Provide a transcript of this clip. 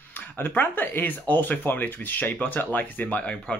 The brand that is also formulated with shea butter, like is in my own product,